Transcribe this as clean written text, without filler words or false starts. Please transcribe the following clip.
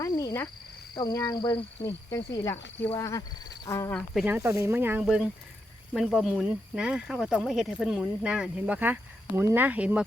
ณนี้นะ ต้องย่างเบิงนี่จังซี่ล่ะที่ว่า เป็นหยังตอนนี้มาย่างเบิง มันบ่หมุนนะเฮาก็ต้องมาเฮ็ดให้เพิ่นหมุนนะเห็นบ่คะหมุนนะเห็นบ่?